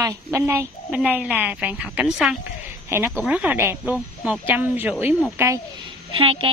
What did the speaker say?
Rồi bên đây là vạn thọ cánh xoăn thì nó cũng rất là đẹp luôn, 150 một cây, hai cây.